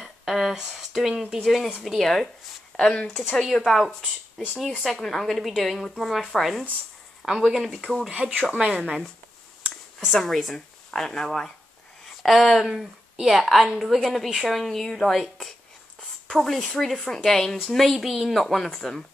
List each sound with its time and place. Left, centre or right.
0.0 s a sound: centre
0.6 s speech: centre
1.7 s speech: centre
2.0 s speech: centre
3.2 s speech: centre
7.2 s speech: centre
8.1 s speech: right
9.9 s speech: centre